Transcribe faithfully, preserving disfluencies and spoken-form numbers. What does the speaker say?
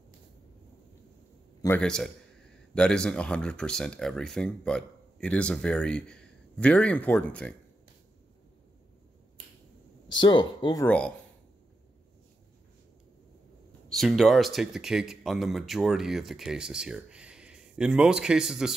Like I said, that isn't a hundred percent everything, but it is a very, very important thing. So, overall, Sundaras take the cake on the majority of the cases here. In most cases, the